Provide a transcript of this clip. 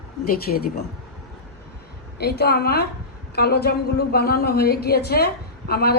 দেখিয়ে দিব। এই তো আমার কালো জামগুলো বানানো হয়ে গিয়েছে। আমার।